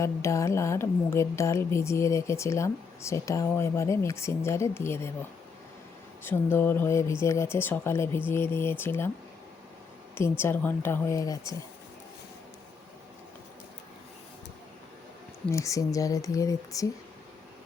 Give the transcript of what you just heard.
ডাল আর মুগের ডাল ভিজিয়ে রেখেছিলাম, সেটাও এবারে মিক্সিং জারে দিয়ে দেব। সুন্দর হয়ে ভিজে গেছে, সকালে ভিজিয়ে দিয়েছিলাম, 3-4 ঘন্টা হয়ে গেছে। মিক্সিং জারে দিয়ে দিচ্ছি।